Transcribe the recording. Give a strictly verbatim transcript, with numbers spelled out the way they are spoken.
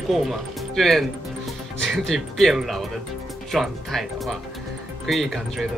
过吗？就身体变老的状态的话，可以感觉得。